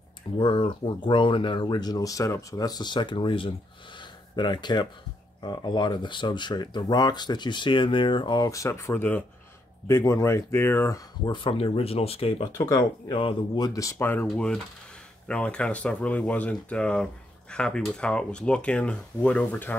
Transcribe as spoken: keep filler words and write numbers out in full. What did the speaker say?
were, were grown in that original setup. So that's the second reason that I kept uh, a lot of the substrate. The rocks that you see in there, all except for the big one right there, were from the original scape. I took out uh, the wood, the spider wood, and all that kind of stuff. Really wasn't uh, happy with how it was looking. Wood over time.